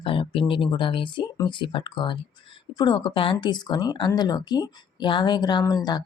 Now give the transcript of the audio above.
పిండిని కూడా వేసి మిక్సీ పట్టుకోవాలి. ఇప్పుడు ఒక ప్యాన్ తీసుకొని అందులోకి 50 గ్రాముల దాకా.